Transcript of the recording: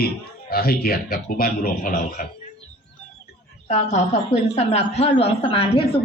ให้เกียรติกับหมู่บ้านมูโรงของเราครับ ก็ขอขอบคุณสำหรับพ่อหลวงสมานเทพสุ